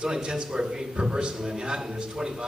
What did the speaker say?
It's only 10 square feet per person in Manhattan. There's 25.